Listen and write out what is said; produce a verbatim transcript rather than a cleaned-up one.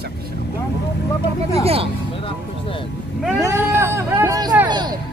Tiga. Merah Bestek.